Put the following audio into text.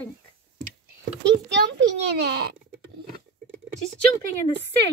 She's jumping in it. She's jumping in the sink.